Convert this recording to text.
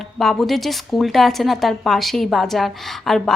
বাবুদের যে স্কুলটা আছে না, তার পাশেই বাজার। আর।